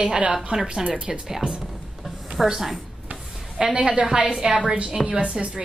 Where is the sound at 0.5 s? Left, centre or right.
Centre.